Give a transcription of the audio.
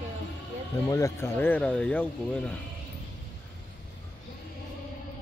Vemos la escalera de Yauco, ¿verdad?